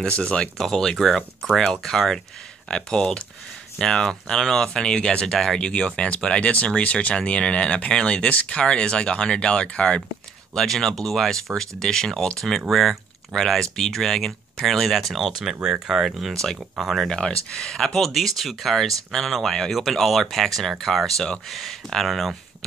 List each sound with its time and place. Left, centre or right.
0.2 s speech: centre
17.1 s speech: centre